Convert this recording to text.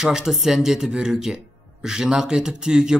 Шашты сәндетіп өруге, жинақ етіп түюге.